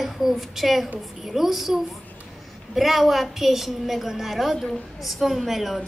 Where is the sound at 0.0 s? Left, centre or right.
Centre.